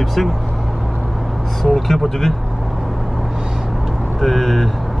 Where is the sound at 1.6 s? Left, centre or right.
Centre.